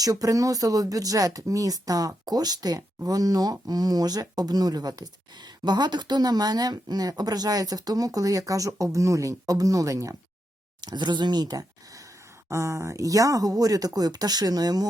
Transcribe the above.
Що приносило в бюджет міста кошти, воно може обнулюватись. Багато хто на мене ображається в тому, коли я кажу обнулення. Зрозумійте, я говорю такою пташиною мовою.